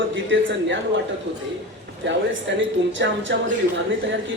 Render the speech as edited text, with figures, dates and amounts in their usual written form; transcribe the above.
गीतेचं ज्ञान वाटत होते, त्यावेळेस त्यांनी तुमच्या आमच्यामध्ये विभागणी तयार केली.